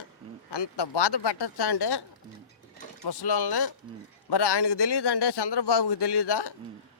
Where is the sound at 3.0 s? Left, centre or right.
Left.